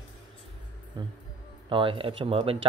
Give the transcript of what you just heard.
Rồi em sẽ mở bên trong.